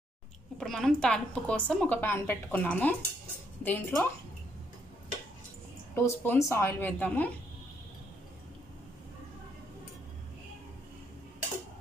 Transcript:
ఇప్పుడు మనం తాలింపు కోసం ఒక ప్యాన్ పెట్టుకున్నాము. దీంట్లో 2 స్పూన్స్ ఆయిల్ వేద్దాము.